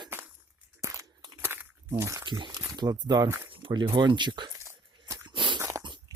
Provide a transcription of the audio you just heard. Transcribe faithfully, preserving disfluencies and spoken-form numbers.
Ось такий плацдарм, полігончик.